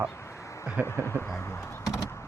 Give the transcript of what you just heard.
Kagak.